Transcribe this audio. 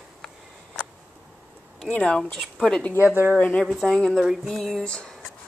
You know, just put it together and everything and the reviews.